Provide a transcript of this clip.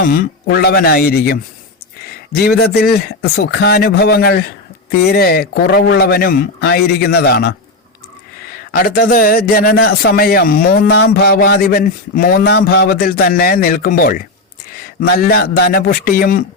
ഉള്ളവനായിരിക്കും. ജീവിതത്തിൽ സുഖാനുഭവങ്ങൾ തീരെ കുറവുള്ളവനും ആയിരിക്കുന്നതാണ്. അടുത്തത് ജനന സമയം മൂന്നാം ഭാവാധിപൻ മൂന്നാം ഭാവത്തിൽ തന്നെ നിൽക്കുമ്പോൾ നല്ല ധനപുഷ്ടിയും.